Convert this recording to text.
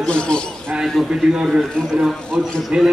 Cuerpo al competidor número 8.